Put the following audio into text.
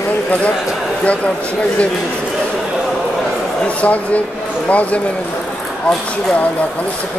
Kadar fiyat artışına gidebilirsiniz. Biz sadece malzemenin artışıyla alakalı sıkıntı.